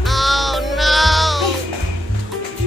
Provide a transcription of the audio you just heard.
Oh no!